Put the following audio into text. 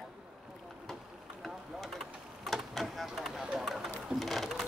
Half on, half off.